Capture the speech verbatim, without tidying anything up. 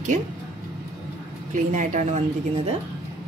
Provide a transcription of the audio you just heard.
ക്ലീനായിട്ടാണ് വന്നിരിക്കുന്നത്.